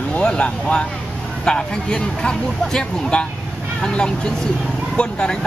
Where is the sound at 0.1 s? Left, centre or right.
Left.